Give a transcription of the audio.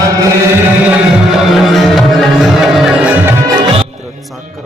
मात्र चाकर.